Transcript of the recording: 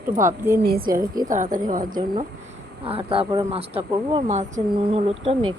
একটু ভাপ দিয়ে নিয়েছি আর কি, তাড়াতাড়ি হওয়ার জন্য। আর তারপরে মাছটা করবো। আর মাছের নুন হলুদটা মেখে।